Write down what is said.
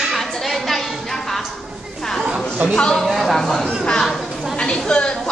นะคะจะได้ได้อีกนะคะ ค่ะ ตรงนี้ไม่แน่ดัง ค่ะ อันนี้คือ